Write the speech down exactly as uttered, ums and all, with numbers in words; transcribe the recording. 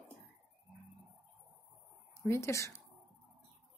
Видишь?